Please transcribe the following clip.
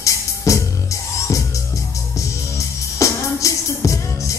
I'm just a dancer.